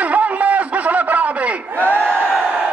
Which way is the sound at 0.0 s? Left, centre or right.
Right.